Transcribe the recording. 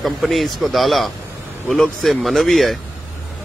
Company इसको डाला, वो लोग से मनवी है।